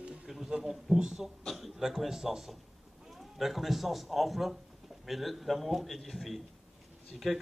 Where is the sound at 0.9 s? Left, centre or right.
Centre.